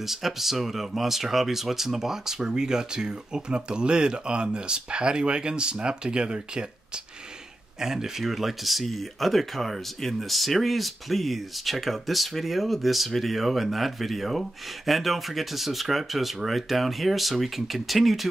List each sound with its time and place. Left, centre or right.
0.0 s speech: centre
7.8 s speech: centre